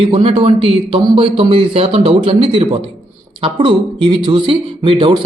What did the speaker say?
మీకున్నటువంటి 99% డౌట్లన్నీ తీరిపోతాయి. అప్పుడు ఇవి చూసి మీ డౌట్స్.